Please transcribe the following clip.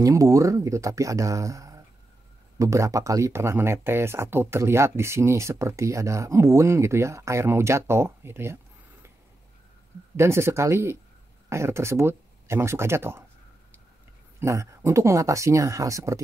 Menyembur gitu, tapi ada beberapa kali pernah menetes atau terlihat di sini seperti ada embun gitu ya, air mau jatuh gitu ya. Dan sesekali air tersebut emang suka jatuh. Nah, untuk mengatasinya hal seperti